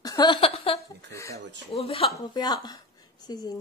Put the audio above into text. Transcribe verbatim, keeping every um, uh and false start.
你可以带回去。我不要，我不要，谢谢你。